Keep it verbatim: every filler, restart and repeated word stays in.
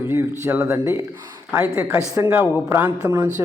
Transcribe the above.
చెల్లదండి. అయితే ఖచ్చితంగా ఒక ప్రాంతం నుంచి.